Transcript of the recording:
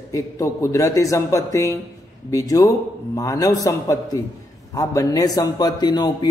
એક તો કુદરતી સંપત્તિ, બીજું માનવ સંપત્તિ. આ બંને સંપત્તિનો ઉપયોગ.